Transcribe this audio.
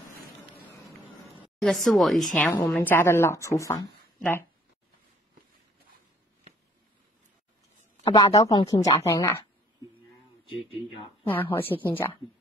这个是我以前我们家的老厨房，来，阿爸到风听家声啦，然后去听家。